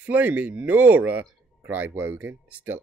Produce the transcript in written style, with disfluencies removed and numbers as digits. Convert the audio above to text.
Flamey Nora! Cried Wogan, still